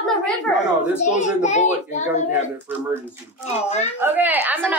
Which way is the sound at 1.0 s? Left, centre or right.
Left.